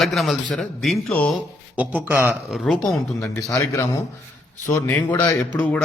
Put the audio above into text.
సాలిగ్రామాలు చూసారా, దీంట్లో ఒక్కొక్క రూపం ఉంటుందండి సాలిగ్రామం. సో నేను కూడా ఎప్పుడు కూడా.